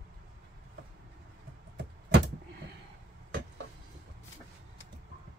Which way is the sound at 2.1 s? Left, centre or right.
Right.